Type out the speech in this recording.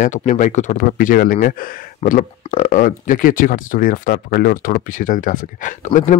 हैं तो अपनी बाइक को थोड़ा थोड़ा पीछे कर लेंगे, मतलब देखिए अच्छी खासी थोड़ी रफ्तार पकड़ ले और थोड़ा पीछे तक जा सके। तो मैं इतने।